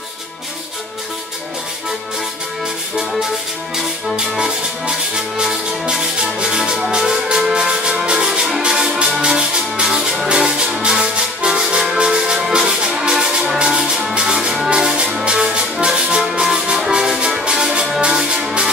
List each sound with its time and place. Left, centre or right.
3.0 s music: centre
4.4 s music: centre